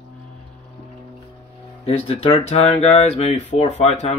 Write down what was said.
This is the third time, guys, maybe 4 or 5 times.